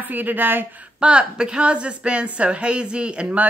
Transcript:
For you today, but because it's been so hazy and muggy,